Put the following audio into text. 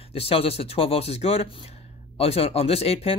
This tells us that 12 volts is good. Also on this 8-pin.